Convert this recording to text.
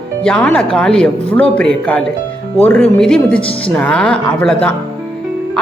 யானை கால் எவ்வளோ பெரிய கால், ஒரு மிதி மிதிச்சிச்சுன்னா அவ்வளோதான்.